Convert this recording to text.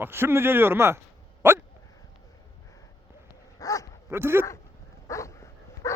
Bak şimdi geliyorum ha. Hadi. Götür git.